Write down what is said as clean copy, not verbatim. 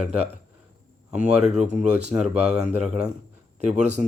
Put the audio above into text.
అంట. అమ్మవారి రూపంలో వచ్చినారు బాగా అందరు అక్కడ. త్రిపుర.